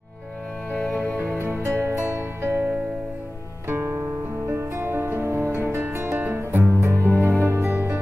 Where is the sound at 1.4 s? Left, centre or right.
Right.